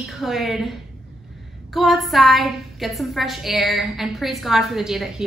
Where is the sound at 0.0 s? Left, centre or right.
Centre.